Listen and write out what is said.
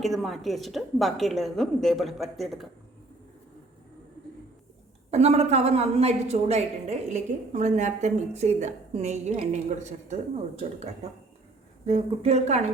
ഇത് മാറ്റി വെച്ചിട്ട് ബാക്കിയുള്ളതും ഇതേപോലെ പരത്തിയെടുക്കാം. അപ്പം നമ്മുടെ തവ നന്നായിട്ട് ചൂടായിട്ടുണ്ട്. ഇതിലേക്ക് നമ്മൾ നേരത്തെ മിക്സ് ചെയ്ത നെയ്യും എണ്ണയും കൂടെ ചേർത്ത് ഒഴിച്ചു കൊടുക്കാം കേട്ടോ. ഇത് കുട്ടികൾക്കാണെങ്കിൽ.